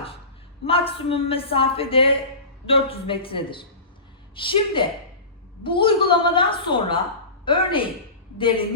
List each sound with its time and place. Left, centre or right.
0.6 s a woman's voice: centre